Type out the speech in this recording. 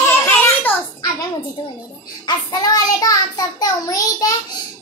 मेरी दोस्त, अबे मुझे तो बोलेगा। अस्सलाम वालेकुम, आप सबसे उम्मीद है।